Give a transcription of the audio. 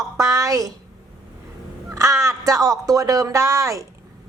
อกไป อาจจะออกตัวเดิมได้